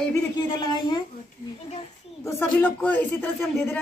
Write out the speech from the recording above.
ये भी देखिए इधर लगाई है। तो सभी लोग को इसी तरह से हम दे दे रहे हैं।